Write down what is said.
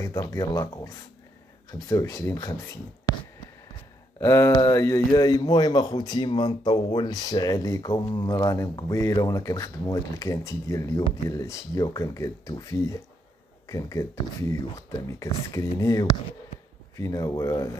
ديال la course 25 50. يا المهم اخوتي ما نطولش عليكم، راني قبيلة وأنا كنخدموا هاد ال quinté ديال اليوم ديال العشية، وكنقادو فيه وخدامين كنسكرينيو فينا هو.